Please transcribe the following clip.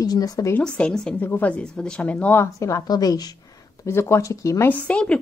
Pedindo dessa vez, não sei o que eu vou fazer. Se vou deixar menor, sei lá, talvez. Talvez eu corte aqui. Mas sempre